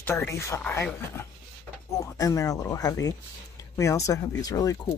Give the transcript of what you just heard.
35. Oh, and they're a little heavy. We also have these really cool